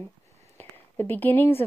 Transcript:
The beginnings of